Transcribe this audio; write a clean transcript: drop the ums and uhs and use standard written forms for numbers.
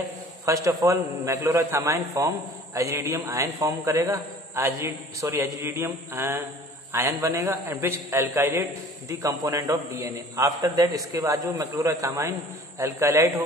First of all mechlorethamine form aziridinium ion form करेगा, aziridinium ion बनेगा and which alkylate the component of DNA. After that इसके बाद जो मेक्लोरेथामाइन alkylate.